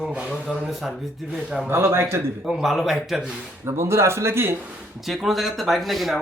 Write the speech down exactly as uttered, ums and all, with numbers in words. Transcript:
এবং ভালো ধরনের সার্ভিস দিবে, এটা আমরা ভালো বাইকটা দিবে। এবং ভালো বাইকটা দিবে। না বন্ধুরা, আসলে কি যে কোনো জায়গাতে বাইক না কিনে।